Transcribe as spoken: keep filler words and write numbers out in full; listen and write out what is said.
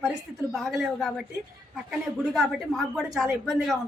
పరిస్థితులు బాగలేవు కాబట్టి, పక్కనే గుడి కాబట్టి మాకు కూడా చాలా ఇబ్బందిగా ఉంటుంది.